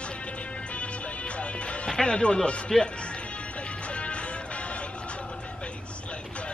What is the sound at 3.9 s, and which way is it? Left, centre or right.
Music, left.